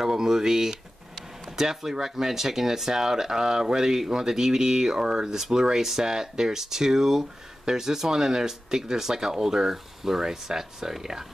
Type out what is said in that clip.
Movie. Definitely recommend checking this out. Whether you want the DVD or this Blu-ray set, there's two. There's this one, and I think there's like an older Blu-ray set. So yeah.